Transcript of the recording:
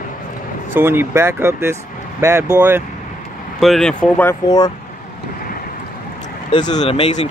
So when you back up this bad boy, put it in 4x4. This is an amazing